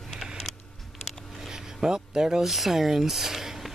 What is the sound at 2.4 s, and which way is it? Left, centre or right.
Speech, centre.